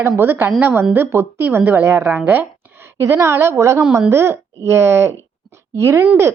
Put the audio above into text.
போது கண்ணை வந்து பொத்தி வந்து விளையாடுறாங்க. இதனால் உலகம் வந்து இருண்டு.